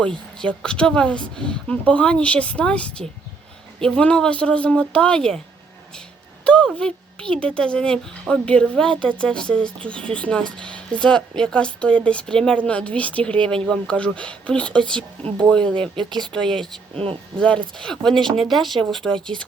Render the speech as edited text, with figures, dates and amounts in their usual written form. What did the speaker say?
Ой, якщо у вас погані ще снасті, і воно вас розмотає, то ви підете за ним, обірвете це все, цю всю снасть, яка стоїть десь примерно 200 гривень, вам кажу. Плюс оці бойли, які стоять, ну, зараз, вони ж не дешево стоять, із.